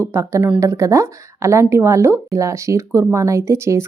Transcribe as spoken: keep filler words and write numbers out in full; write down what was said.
పక్కన ఉండరు కదా, అలాంటి వాళ్ళు ఇలా షీర్ కుర్మానైతే చేసు.